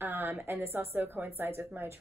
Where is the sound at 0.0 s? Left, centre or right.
Right.